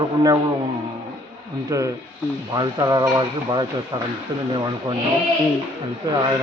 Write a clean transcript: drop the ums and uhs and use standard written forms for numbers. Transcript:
కోరుకునే ఉంటే భావితరాల వారికి బాగా చేస్తారని చెప్పి మేము అనుకున్నాము. అయితే ఆయన.